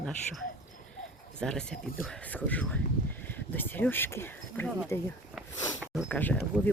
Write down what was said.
Нашу. Зараз я піду схожу до Сережки, провідаю. Каже, Вові.